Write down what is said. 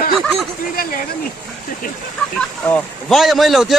Vai a mai lo tia.